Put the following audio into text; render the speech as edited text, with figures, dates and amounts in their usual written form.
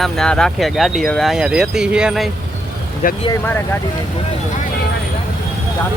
આમને આ રાખે ગાડી, હવે અહીંયા રેતી છે નહીં જગ્યાએ, મારે ગાડી નહીં ગોતી લેવી પડે. ચાલુ.